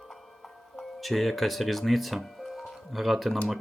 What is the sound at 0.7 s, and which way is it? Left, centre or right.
Speech, centre.